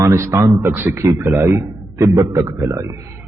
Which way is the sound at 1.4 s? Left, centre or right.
Right.